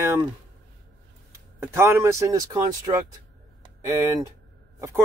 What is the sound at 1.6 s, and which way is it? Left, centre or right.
A man's voice, centre.